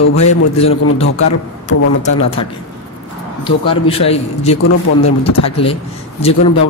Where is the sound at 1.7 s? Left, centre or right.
Left.